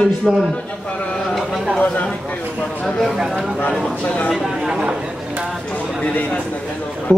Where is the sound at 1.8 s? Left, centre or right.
Left.